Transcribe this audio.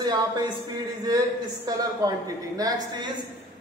यहाँ पे speed is a scalar quantity. Next is